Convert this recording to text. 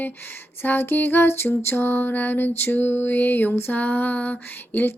사기가 충천하는 주의 용사.